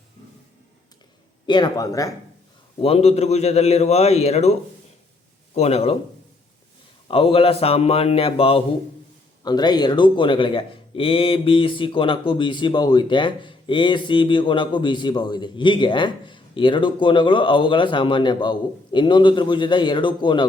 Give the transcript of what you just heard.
ಏನಪ್ಪ ಅಂದರೆ, ಒಂದು ತ್ರಿಭುಜದಲ್ಲಿರುವ ಎರಡು ಕೋನಗಳು ಅವುಗಳ ಸಾಮಾನ್ಯ ಬಾಹು, ಅಂದರೆ ಎರಡೂ ಕೋನಗಳಿಗೆ ABC ಕೋನಕ್ಕೂ BC ಬಾಹು ಐತೆ, ACB ಕೋನಕ್ಕೂ BC ಬಾಹು ಇದೆ. ಹೀಗೆ ಎರಡು ಕೋನಗಳು ಅವುಗಳ ಸಾಮಾನ್ಯ ಬಾಹು. ಇನ್ನೊಂದು ತ್ರಿಭುಜದ ಎರಡು ಕೋನಗಳು.